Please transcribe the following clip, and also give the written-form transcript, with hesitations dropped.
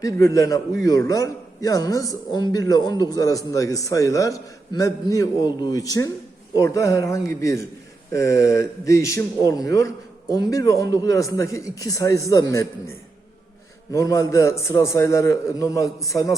Birbirlerine uyuyorlar. Yalnız 11 ile 19 arasındaki sayılar mebni olduğu için orada herhangi bir değişim olmuyor. 11 ve 19 arasındaki iki sayısı da mebni. Normalde sıra sayıları normal sayma.